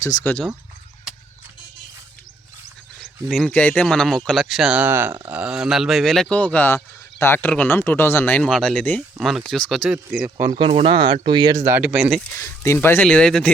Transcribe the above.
చూసుకోవచ్చు. దీనికైతే మనం 1,40,000కు ఒక ట్రాక్టర్ కొన్నాం. 2009 మోడల్ ఇది. మనకు చూసుకోవచ్చు, కొనుక్కొని కూడా 2 ఇయర్స్ దాటిపోయింది. దీని పైసలు ఇదైతే.